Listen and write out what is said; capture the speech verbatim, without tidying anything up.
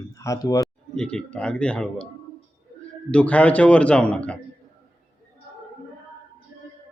हात वर, एक एक पाय अगदी हळूहळू, दुखाव्याच्या वर जाऊ नका.